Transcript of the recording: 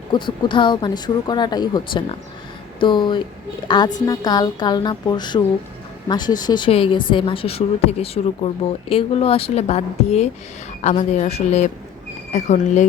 কোথাও মানে শুরু করাটাই হচ্ছে না। তো আজ না কাল, কাল না পরশু, মাসের শেষ হয়ে গেছে, মাসের শুরু থেকে শুরু করব, এগুলো আসলে বাদ দিয়ে আমাদের আসলে এখন।